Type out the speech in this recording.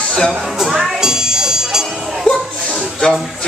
Jump.